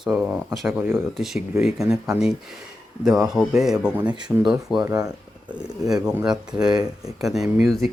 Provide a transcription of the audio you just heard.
So আশা করি অতি শীঘ্রই এখানে পানি দেওয়া হবে এবং অনেক সুন্দর ফোয়ারা এবং রাত্রে এখানে মিউজিক।